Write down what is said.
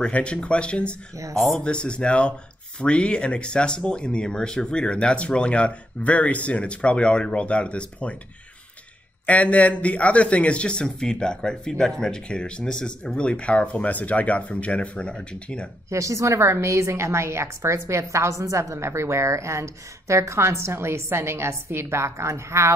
Comprehension questions. Yes. All of this is now free and accessible in the Immersive Reader, and that's rolling out very soon. It's probably already rolled out at this point. And then the other thing is just some feedback, right? Feedback from educators. And this is a really powerful message I got from Jennifer in Argentina. Yeah, she's one of our amazing MIE experts. We have thousands of them everywhere, and they're constantly sending us feedback on how